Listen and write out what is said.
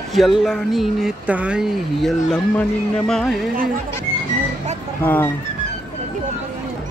ಎಲ್ಲ ನೀನೇ ತಾಯಿ, ಎಲ್ಲಮ್ಮ ನಿನ್ನ ಮಾಯೆ. ಹಾಂ.